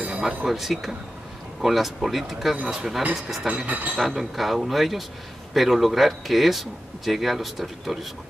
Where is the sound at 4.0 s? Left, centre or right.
Centre.